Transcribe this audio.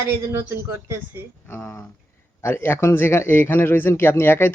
আর এই যে নতুন করতেছি। আর এখন যেখানে এখানে রয়েছেন কি আপনি একাই?